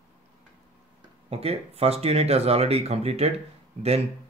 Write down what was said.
Okay, first unit has already completed. Then